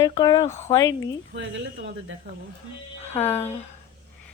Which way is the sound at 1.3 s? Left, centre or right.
Right.